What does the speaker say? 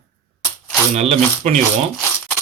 இது நல்லா மிக்ஸ் பண்ணிடுவோம்.